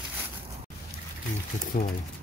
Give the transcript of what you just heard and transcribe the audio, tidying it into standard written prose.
สวยๆ